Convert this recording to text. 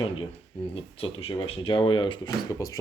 No, co tu się właśnie działo, ja już tu wszystko posprzątałem.